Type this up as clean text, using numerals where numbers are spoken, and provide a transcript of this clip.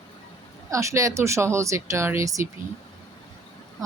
আসলে এত সহজ একটা রেসিপি।